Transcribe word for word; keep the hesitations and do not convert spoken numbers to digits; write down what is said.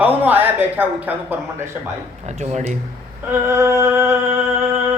સૌનું આયા બેઠા ઉઠ્યાનું પરમણ રહેશે ભાઈ. સાચું માડી.